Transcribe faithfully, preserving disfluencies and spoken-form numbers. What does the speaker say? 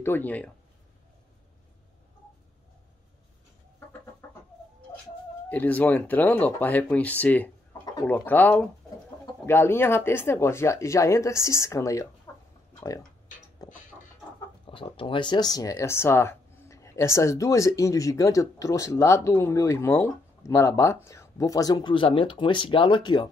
Todinho aí, ó. Eles vão entrando, ó, para reconhecer o local. Galinha já tem esse negócio, já, já entra ciscando aí, ó. Olha, ó. Então, então vai ser assim, essa, essas duas índios gigantes eu trouxe lá do meu irmão de Marabá. Vou fazer um cruzamento com esse galo aqui, ó.